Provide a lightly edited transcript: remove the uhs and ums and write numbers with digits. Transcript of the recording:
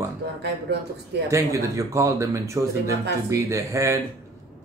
Tuhan, kami berdoa untuk setiap orang. Thank you That you called them and chosen them to be the head.